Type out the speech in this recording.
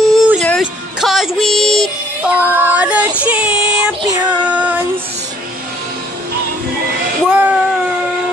Losers, 'cause we are the champions. World.